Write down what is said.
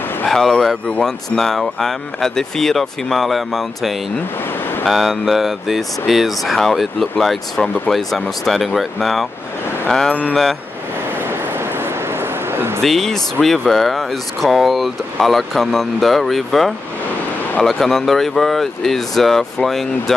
Hello everyone, now I'm at the feet of Himalaya mountain, and this is how it looks like from the place I'm standing right now. And this river is called Alakananda River. Alakananda River is flowing